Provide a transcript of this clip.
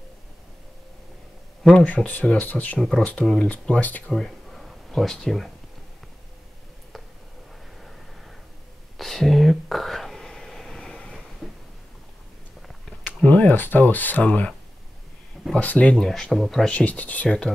Ну, в общем-то, все достаточно просто выглядит, пластиковые пластины. Так. Ну и осталось самое последнее, чтобы прочистить все это.